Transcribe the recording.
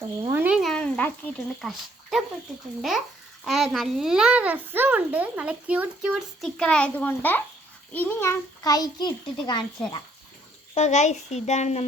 തോനെ ഞാൻ ഉണ്ടാക്കിയിട്ടുണ്ട്, കഷ്ടപ്പെട്ടിട്ടുണ്ട്. നല്ല രസമുണ്ട്, നല്ല cute cute sticker ആയതുകൊണ്ട്. ഇനി ഞാൻ കൈക്ക് ഇട്ടിട്ട് കാണിച്ചു തരാം. അപ്പോൾ ഗൈസ്, ഇതാണ്.